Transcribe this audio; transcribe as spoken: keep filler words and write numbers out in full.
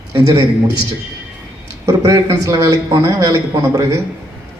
Engineering முடிச்சுட்டு ஒரு private கன்சல்ல வேலைக்கு போனேன். வேலைக்கு போன பிறகு.